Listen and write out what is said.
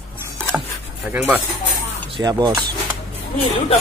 Dagang, Bos. Siap, Bos.